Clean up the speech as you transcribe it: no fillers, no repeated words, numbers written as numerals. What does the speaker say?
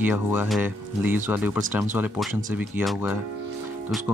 किया हुआ है, लीव्स वाले ऊपर स्टेम्स वाले पोर्शन से भी किया हुआ है। तो इसको।